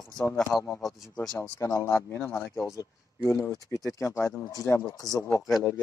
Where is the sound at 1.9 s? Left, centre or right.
Left.